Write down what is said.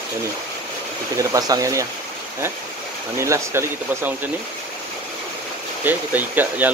Yang ni. Kita kena pasang yang ni lah. Ni last sekali kita pasang macam ni. Okey, kita ikat yang